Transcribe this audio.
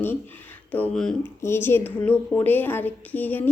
তো এই যে ধুলো পড়ে আর কি জানি।